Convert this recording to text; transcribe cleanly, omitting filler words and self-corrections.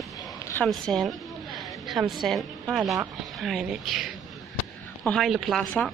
50 50. Voilà هاي ليك وهاي البلاصة.